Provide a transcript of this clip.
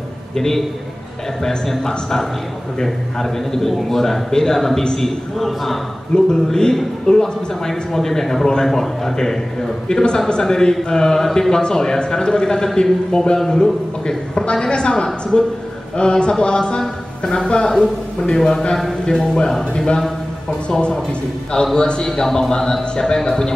Jadi FPS-nya pas stabil. Harganya juga lebih murah. Beda sama PC. Mahal. Lu beli, lu langsung bisa mainin semua game yang nggak perlu repot. Oke. Itu pesan-pesan dari tim konsol ya. Sekarang coba kita ke tim mobile dulu. Oke, pertanyaannya sama. Sebut satu alasan kenapa lu mendewakan game mobile ketimbang konsol sama PC. Kalau gue sih gampang banget. Siapa yang nggak punya